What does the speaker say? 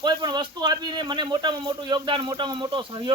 કોઈ પણ વસ્તુ આપીને મને મોટામાં મોટું યોગદાન, મોટામાં મોટો સહયોગ.